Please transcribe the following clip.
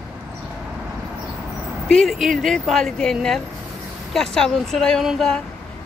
Bir ildir valideynlər gah Sabunçu rayonunda,